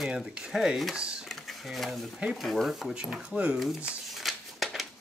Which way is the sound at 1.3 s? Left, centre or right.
Centre.